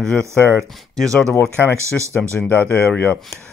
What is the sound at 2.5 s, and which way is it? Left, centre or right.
Speech, left.